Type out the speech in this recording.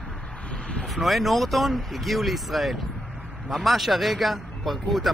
אופנועי נורטון הגיעו לישראל. ממש הרגע פרקו אותם.